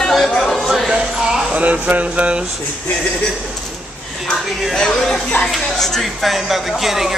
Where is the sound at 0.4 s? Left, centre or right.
Centre.